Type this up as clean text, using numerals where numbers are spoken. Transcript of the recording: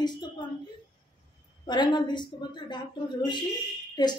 తీసుకుపో అంటే వరంగల్ తీసుకుపోతే డాక్టర్ చూసి టెస్ట్.